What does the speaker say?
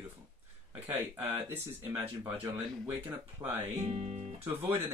Beautiful. Okay, this is Imagine by John Lennon. We're going to play, to avoid an